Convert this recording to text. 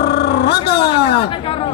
Berangkat.